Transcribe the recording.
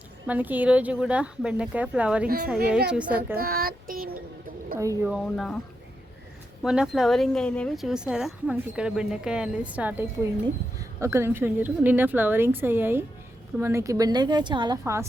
మనకి ఈరోజు కూడా బెండకాయ ఫ్లవరింగ్స్ అయ్యాయి, చూసారు కదా. అయ్యో అవునా, మొన్న ఫ్లవరింగ్ అయినవి చూసారా. మనకి ఇక్కడ బెండకాయ అనేది స్టార్ట్ అయిపోయింది. ఒక నిమిషం జరుగు. నిన్న ఫ్లవరింగ్స్ అయ్యాయి. ఇప్పుడు మనకి బెండకాయ చాలా ఫాస్ట్.